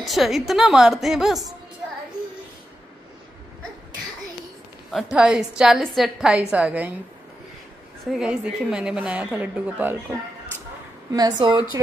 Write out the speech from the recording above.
अच्छा इतना मारते हैं बस। 28, 40 से 28 आ गई। सो गाइस देखिए मैंने बनाया था लड्डू गोपाल को। मैं सोच।